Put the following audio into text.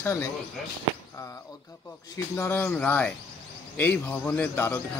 সালে অধ্যাপক শিবনারায়ণ রায় এই ভবনের দ্বারোদ্ঘাটন।